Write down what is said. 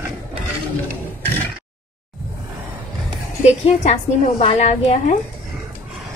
देखिए चाशनी में उबाल आ गया है।